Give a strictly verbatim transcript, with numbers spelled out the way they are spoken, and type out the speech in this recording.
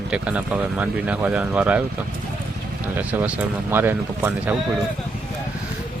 ટેકાના ભાવે માંડવી નાખવા જવાનો વારો આવ્યો હતો, એટલે સવાર સવારમાં મારે અને પપ્પાને જવું પડ્યું.